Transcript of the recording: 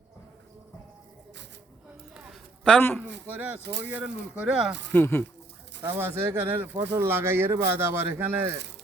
তার লুল করে সইয়ের লুল করে হুম হুম তারপর আছে এখানে ফসল লাগাইয়ের বাদ আবার এখানে।